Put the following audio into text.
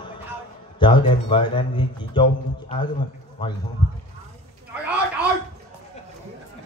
Chở đem về đem đi chị chôn ở cái mày không. Trời ơi trời.